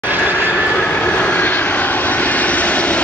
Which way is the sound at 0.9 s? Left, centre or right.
Left.